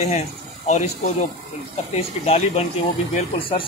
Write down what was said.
हैं और इसको जो पत्ते इसकी डाली बनती है वो भी बिल्कुल सर।